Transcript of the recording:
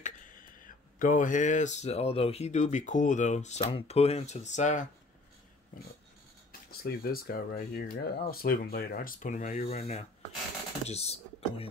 Go ahead, although he do be cool though, so I'm gonna put him to the side. I'm gonna sleeve this guy right here. I'll sleeve him later. I just put him right here right now. Just go ahead.